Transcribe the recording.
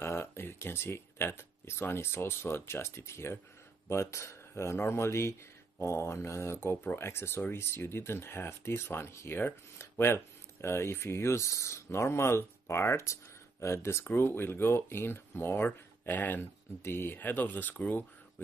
You can see that this one is also adjusted here, but normally on GoPro accessories you didn't have this one here. Well, if you use normal parts, the screw will go in more and the head of the screw